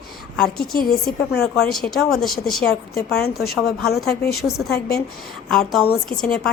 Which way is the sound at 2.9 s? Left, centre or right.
Left.